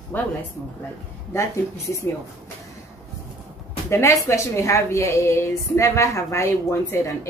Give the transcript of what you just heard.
Why will I smoke? Like, that thing pisses me off. The next question we have here is, never have I wanted an